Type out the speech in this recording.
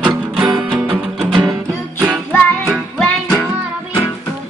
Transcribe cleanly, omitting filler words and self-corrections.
You keep lying when you wanna be.